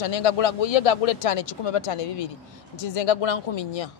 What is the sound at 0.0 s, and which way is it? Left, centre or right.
Speech, left.